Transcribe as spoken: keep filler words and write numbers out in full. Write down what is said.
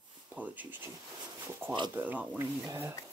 Apologies to you. Put quite a bit of that one in your hair.